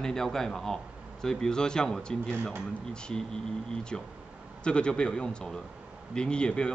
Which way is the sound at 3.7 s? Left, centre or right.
Centre.